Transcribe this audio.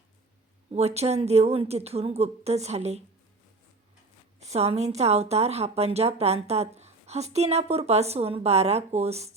वचन देऊन तिथून गुप्त झाले. स्वामींचा अवतार हा पंजाब प्रांतात हस्तिनापूरपासून 12 कोस.